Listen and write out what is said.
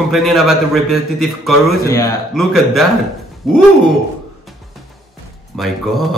Complaining about the repetitive chorus. And look at that. Ooh! My God.